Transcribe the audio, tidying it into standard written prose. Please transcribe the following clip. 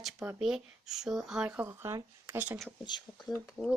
Barbie. Şu harika kokan. Gerçekten çok müthiş kokuyor bu.